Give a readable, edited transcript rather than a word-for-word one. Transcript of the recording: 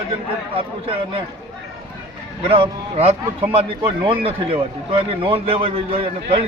આપ્યું છે અને રાજપૂત સમાજની કોઈ નોંધ નથી લેવાતી, તો એની નોંધ લેવી જોઈએ અને ત્રણ.